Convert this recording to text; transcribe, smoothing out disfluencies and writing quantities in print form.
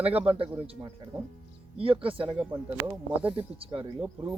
శనగ పంట గురించి మాట్లాడదాం. ఈ యొక్క శనగ పంటలో మొదటి పిచికారీలో పురుగు